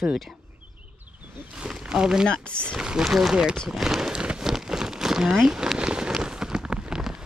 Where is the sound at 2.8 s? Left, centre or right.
Right.